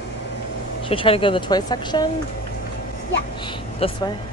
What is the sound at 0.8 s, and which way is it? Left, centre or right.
Speech, centre.